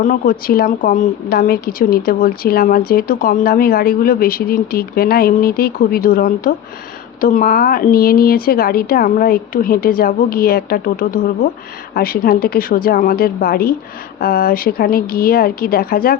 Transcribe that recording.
করছিলাম কম দামের কিছু নিতে বলছিলাম, আর যেহেতু কম দামি গাড়িগুলো বেশি দিন টিকবে না, এমনিতেই খুবই দুরন্ত। তো মা নিয়ে নিয়েছে গাড়িটা, আমরা একটু হেঁটে যাব, গিয়ে একটা টোটো ধরবো আর সেখান থেকে সোজা আমাদের বাড়ি। সেখানে গিয়ে আর কি দেখা যাক।